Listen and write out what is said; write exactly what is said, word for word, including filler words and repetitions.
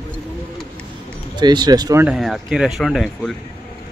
Restaurant आहे, आख्खी restaurant आहे फुल.